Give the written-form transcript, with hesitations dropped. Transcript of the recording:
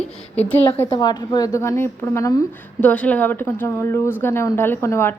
ఇడ్లీలోకి అయితే వాటర్ పోయొద్దు, కానీ ఇప్పుడు మనం దోశలు కాబట్టి కొంచెం లూజ్గానే ఉండాలి. కొన్ని వాటర్.